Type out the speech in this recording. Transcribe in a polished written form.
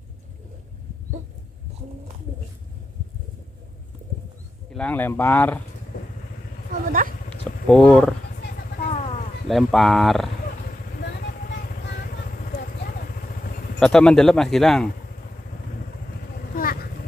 Gilang lempar. Apa dah? Sepur. Lempar. Rada mendelep Mas Gilang. Enggak.